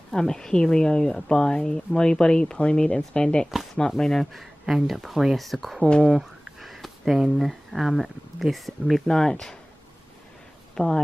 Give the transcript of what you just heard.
Helio by Modibodi, Polyamid and Spandex, Smart Merino and Polyester Core. Then this Midnight by